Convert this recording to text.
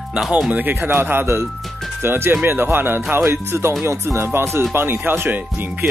然后我们可以看到它的整个界面的话呢，它会自动用智能方式帮你挑选影片。